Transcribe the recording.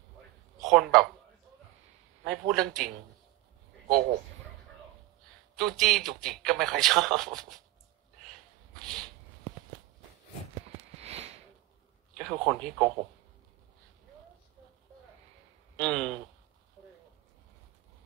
คนแบบ ไม่พูดเรื่องจริง โกหก จู้จี้จุกจิกก็ไม่ค่อยชอบ ก็คือคนที่โกหก อืม